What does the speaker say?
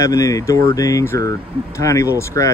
Having any door dings or tiny little scratches.